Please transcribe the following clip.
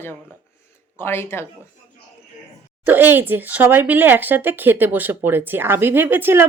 যাবো না, ঘরেই থাকবো। তো এই যে সবাই মিলে একসাথে খেতে বসে পড়েছি। আমি ভেবেছিলাম।